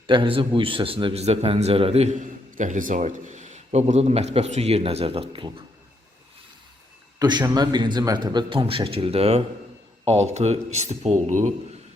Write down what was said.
Dəhlizin bu hissəsində bizdə pəncərədir, dəhlizə aid. Və burada da mətbəx üçün yer nəzərdə tutulub. Döşəmə birinci mərtəbə tam şəkildə altı istipoldur.